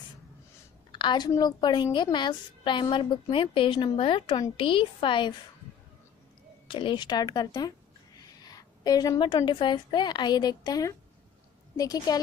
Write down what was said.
आज हम लोग पढ़ेंगे maths primer book में पेज नंबर 25। चलिए स्टार्ट करते हैं। पेज नंबर 25 पे आइए देखते हैं। देखिए क्या।